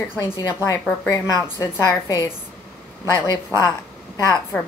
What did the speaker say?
Cleansing, apply appropriate amounts to the entire face. Lightly pat for